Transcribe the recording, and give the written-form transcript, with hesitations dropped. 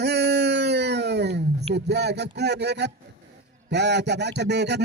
สุดยอดครับคู่นี้ครับ ก็จะมาจะมีครับ